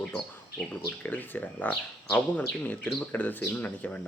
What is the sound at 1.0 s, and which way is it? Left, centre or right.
Speech, left.